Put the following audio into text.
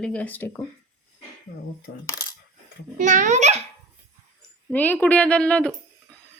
Gastric. ಗೊತ್ತುಂಟು. ನಂಗೆ. ನೀ ಕುಡಿಯೋದಲ್ಲ ಅದು.